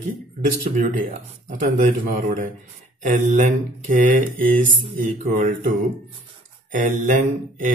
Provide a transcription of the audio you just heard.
Distribute ചെയ്യുക. അപ്പൊ എന്തായിട്ട് മാറും ഇവിടെ? Ln K is equal to ln.